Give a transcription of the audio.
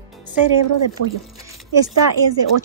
Cerebro de pollo. Esta es de 8.